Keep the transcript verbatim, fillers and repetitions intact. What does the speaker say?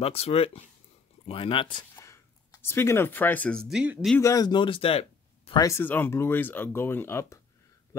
Bucks for it. Why not? Speaking of prices, do you, do you guys notice that prices on Blu-rays are going up?